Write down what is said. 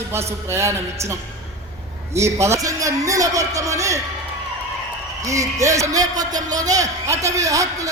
Bus ప్రయాణం ఇచ్చినాం. ఈ పదశంగా నిలబడతామని ఈ దేశ నేపథ్యంలోనే అటవీ హక్కుల.